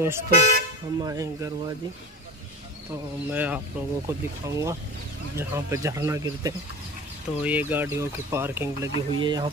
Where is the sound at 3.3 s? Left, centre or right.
Centre.